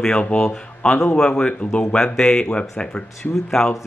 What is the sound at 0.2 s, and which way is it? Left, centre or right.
Speech, left.